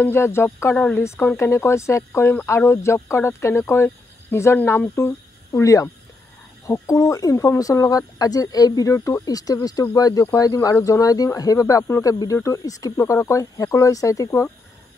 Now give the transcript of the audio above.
যে জব কাৰ্ডৰ লিষ্টখন কেনেকৈ চেক কৰিম আৰু জব কাৰ্ডত কেনেকৈ নিজৰ নামটো উলিয়াম, সকলো ইনফৰ্মেশ্যনৰ লগত আজিৰ এই ভিডিঅ'টো ষ্টেপ ষ্টেপ বাই দেখুৱাই দিম আৰু জনাই দিম। সেইবাবে আপোনালোকে ভিডিঅ'টো স্কিপ নকৰাকৈ শেষলৈ চাই থাকিব।